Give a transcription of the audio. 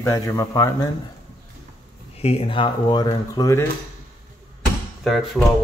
Bedroom apartment, heat and hot water included. Third floor.